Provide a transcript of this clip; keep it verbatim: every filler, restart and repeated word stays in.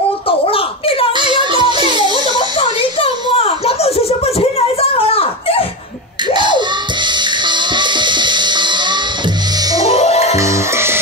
糊涂啦！你人会晓讲你咧，我怎么做你做我？男女授受不亲来，知无啦？你。